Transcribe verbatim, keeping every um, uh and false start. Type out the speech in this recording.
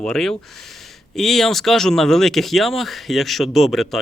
Варив. І я вам скажу, на великих ямах, якщо добре так.